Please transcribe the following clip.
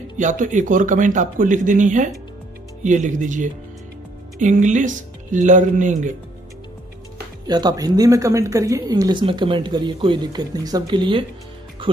या तो एक और कमेंट आपको लिख देनी है, ये लिख दीजिए इंग्लिश लर्निंग। या तो आप हिंदी में कमेंट करिए, इंग्लिश में कमेंट करिए, कोई दिक्कत नहीं, सबके लिए।